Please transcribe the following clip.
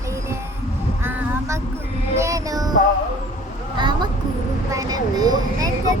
ആമക്കുഞ്ഞനോ ആമക്കുറുമ്പനെന്ന്.